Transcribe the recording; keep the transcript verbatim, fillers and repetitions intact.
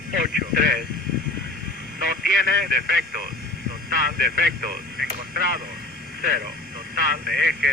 ocho, tres. No tiene defectos. Total defectos encontrados, cero. Total de eje.